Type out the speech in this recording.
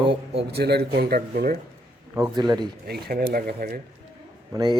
Auxiliary contact বলে। Auxiliary. এইখানে লাগা থাকে। মানে।